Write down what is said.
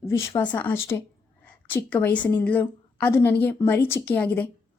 ವಿಶ್ವಾಸ ಅಷ್ಟೇ. ಚಿಕ್ಕ ವಯಸ್ಸಿನಿಂದಲೂ ಅದು ನನಗೆ ಮರೀಚಿಕೆಯಾಗಿದೆ.